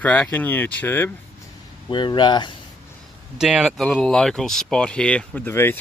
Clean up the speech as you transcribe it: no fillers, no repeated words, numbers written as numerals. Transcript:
Cracking YouTube. We're down at the little local spot here with the V3.